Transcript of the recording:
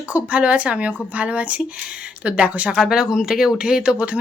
খুব ভালো আছে, আমিও খুব ভালো আছি। তো দেখো, সকালবেলা ঘুম থেকে উঠেই তো প্রথমে